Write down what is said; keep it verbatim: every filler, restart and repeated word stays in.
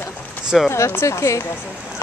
So That's okay.